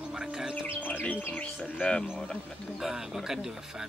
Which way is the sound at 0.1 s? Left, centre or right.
Centre.